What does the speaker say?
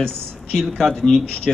Przez kilka dni.